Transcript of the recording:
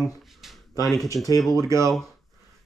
Dining kitchen table would go.